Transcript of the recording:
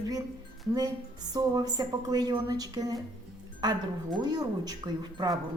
Він не совався по клейоночки, а другою ручкою в праву.